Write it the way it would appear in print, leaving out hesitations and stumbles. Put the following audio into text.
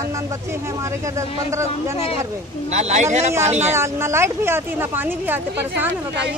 बच्चे हैं हमारे घर, 10-15 जने घर में। ना लाइट है ना पानी है, ना लाइट भी आती है ना पानी भी आती है, परेशान है बताइए।